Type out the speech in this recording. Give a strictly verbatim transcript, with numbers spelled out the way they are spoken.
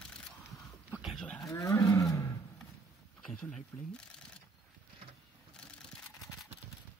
तो खींचो यार, तो खींचो, लाइट पड़ेगी।